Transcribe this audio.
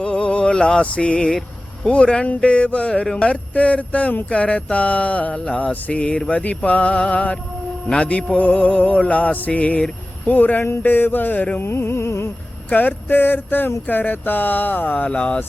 ஆசீர் புரண்டு வரும், கர்த்தர் தம் கரத்தால் ஆசீர்வதிப்பார். நதி போல் ஆசீர் புரண்டு வரும், கர்த்தர் தம் கரத்தால்.